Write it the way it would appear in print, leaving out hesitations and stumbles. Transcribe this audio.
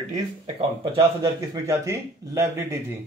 Account 50,000 की इसमें क्या थी, लायबिलिटी थी।